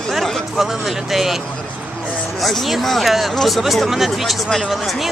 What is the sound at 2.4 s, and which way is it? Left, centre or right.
Speech, centre.